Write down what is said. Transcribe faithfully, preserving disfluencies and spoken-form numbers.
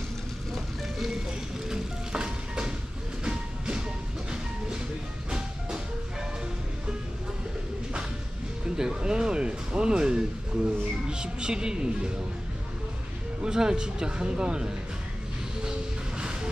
근데 오늘, 오늘 그 이십칠 일인데요. 울산은 진짜 한가하네.